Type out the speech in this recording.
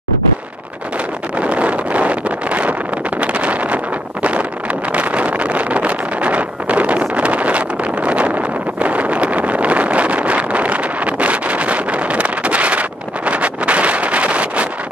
(no speech)